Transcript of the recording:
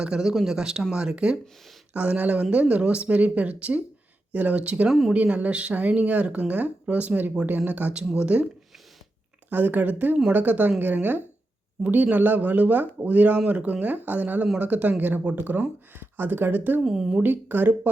பார்க்குறது கொஞ்சம் கஷ்டமாக இருக்குது. அதனால் வந்து இந்த ரோஸ்மெரி பறித்து இதில் வச்சுக்கிறோம். முடி நல்லா ஷைனிங்காக இருக்குங்க ரோஸ்மேரி போட்டு எண்ணெய் காய்ச்சும் போது. அதுக்கடுத்து முடக்கத்தாங்கீரைங்க. முடி நல்லா வலுவாக உதிராமல் இருக்குங்க. அதனால் முடக்கத்தாங்கீரை போட்டுக்கிறோம். அதுக்கடுத்து முடி கருப்பாக.